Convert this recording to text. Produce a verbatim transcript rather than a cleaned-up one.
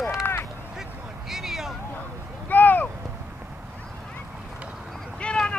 Pick one, any of them. Go! Get on the